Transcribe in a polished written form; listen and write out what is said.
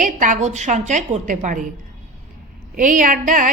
তাগদ সঞ্চয় করতে পারে। এই আড্ডায়।